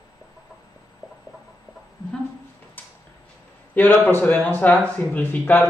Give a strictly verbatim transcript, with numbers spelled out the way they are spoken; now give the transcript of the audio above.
Uh-huh. Y ahora procedemos a simplificar.